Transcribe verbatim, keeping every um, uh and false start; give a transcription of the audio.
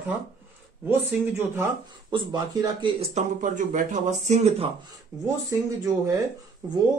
था, वो सिंह जो था उस बाखिरा के स्तंभ पर जो बैठा हुआ सिंह था, वो सिंह जो है वो।